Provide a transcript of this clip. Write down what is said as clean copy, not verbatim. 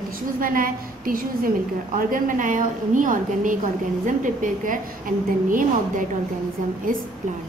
Tissues बनाए, tissues ने मिलकर ऑर्गन बनाया और उन्हीं ऑर्गन ने एक ऑर्गेनिज्म प्रिपेयर किया and the name of that organism is plant.